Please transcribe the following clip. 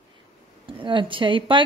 अच्छा, ये।